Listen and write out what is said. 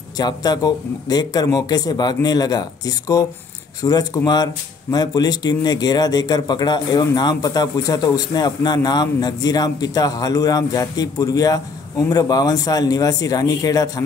जाब्ता को देखकर मौके से भागने लगा, जिसको सूरज कुमार में पुलिस टीम ने घेरा देकर पकड़ा एवं नाम पता पूछा तो उसने अपना नाम नगजीराम, पिता हालूराम, जाति पूर्विया, उम्र 52 साल, निवासी रानीखेड़ा, थाना।